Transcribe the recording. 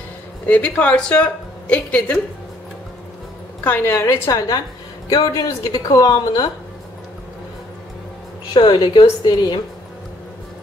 Bir parça ekledim kaynayan reçelden. Gördüğünüz gibi kıvamını şöyle göstereyim.